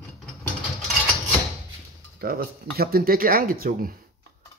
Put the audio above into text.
Ich habe den Deckel angezogen.